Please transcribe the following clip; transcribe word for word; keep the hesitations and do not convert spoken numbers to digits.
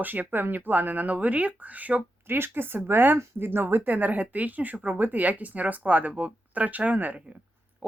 Є певні плани на новий рік, щоб трішки себе відновити енергетично, щоб робити якісні розклади, бо втрачаю енергію.